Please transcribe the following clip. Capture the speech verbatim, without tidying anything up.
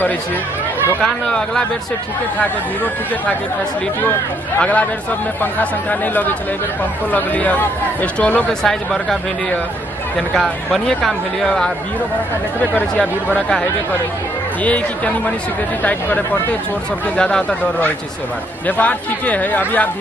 करै छी। दोकान अगला बेर से ठीके ठाक है, भीड़ो ठीके ठाक है, फैसिलिटियो अगला बेर सबमे पंखा संखा नहि लगै छलै, एहि बेर पंखो लगलै, स्टॉलोके साइज बड़का भेलैए, तनिका बढ़िए काम भेलैए। आ भीड़ो भड़क्का देखबे करै छी, आ भीड़ भड़क्का हेबे करै। ये कि कनि money security tight करे पड़तै, चोर सबके ज्यादा ओतऽ डर रहै छै से बात। व्यापार ठीके है अभी। आप।